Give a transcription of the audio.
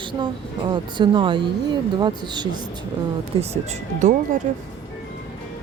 Ціна її 26 тисяч доларів.